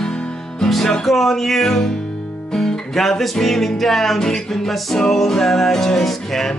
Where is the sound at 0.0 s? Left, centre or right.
Centre.